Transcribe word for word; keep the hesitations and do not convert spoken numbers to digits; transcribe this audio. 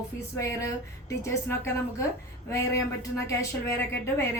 Office wear, ടീച്ചേഴ്സിനൊക്കെ നമുക്ക് wear ചെയ്യാൻ പറ്റുന്ന കാഷ്വൽ വെയർ ഒക്കെ ഇട്ട് വെയർ.